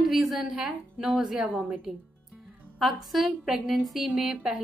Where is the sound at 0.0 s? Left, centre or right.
Centre.